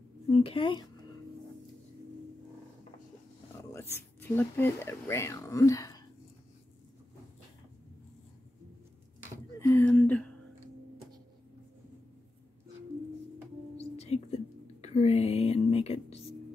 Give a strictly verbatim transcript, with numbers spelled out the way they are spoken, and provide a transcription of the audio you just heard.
Okay, let's flip it around and just take the gray and make it just